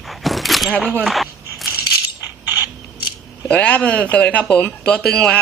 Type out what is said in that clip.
นะครับทุกคน สวัสดีครับสวัสดีครับผม ตัวตึงมาครับ